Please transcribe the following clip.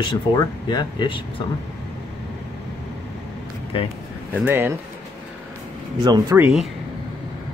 Position 4, yeah, ish, something. Okay, and then zone 3.